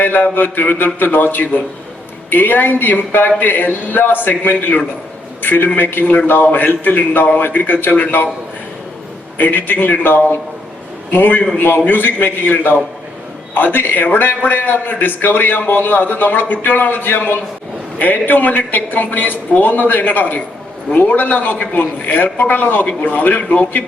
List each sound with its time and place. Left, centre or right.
0.0 s mantra: left
0.9 s a man's voice: left
9.4 s a man's voice: left